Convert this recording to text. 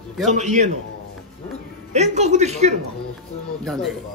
その家の。遠隔で聞けるの？なんで？